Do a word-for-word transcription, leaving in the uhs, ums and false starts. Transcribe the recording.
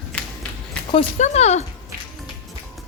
Koşsana.